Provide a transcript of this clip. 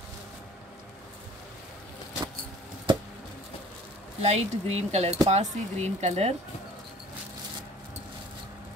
Light green colour, பாசி green colour.